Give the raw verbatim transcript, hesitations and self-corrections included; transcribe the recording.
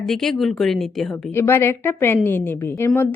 দিকে গোল করে নিতে হবে। এবার একটা প্যান নিয়ে নেবে, এর মধ্যে।